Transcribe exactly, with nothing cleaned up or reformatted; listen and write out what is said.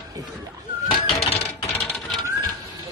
এতিয়া।